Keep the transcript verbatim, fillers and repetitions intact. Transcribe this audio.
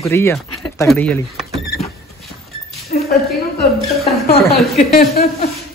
रही आ तगड़ी वाली। सच्ची ਨੂੰ।